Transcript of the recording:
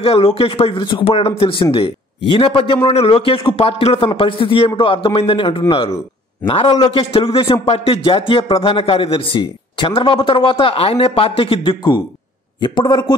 లోకేష్ పై విరుచుకుపడడం తెలిసిందే. ఈ నేపథ్యంలోనే లోకేష్ కు పార్టీలో తన పరిస్థితి ఏమిటో అర్థమైందని అంటున్నారు. నారా లోకేష్ తెలుగుదేశం పార్టీ జాతీయ ప్రధాన కార్యదర్శి. చంద్రబాబు తర్వాత ఆయనే పార్టీకి దిక్కు. ఇప్పటి వరకు